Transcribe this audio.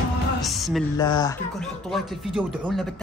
بسم الله. كلكم حطوا like للفيديو وادعوا لنا.